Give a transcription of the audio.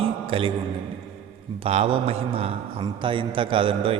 కలిగి ఉండండి. బాబా మహిమ అంతా ఇంత కాదండోయ్.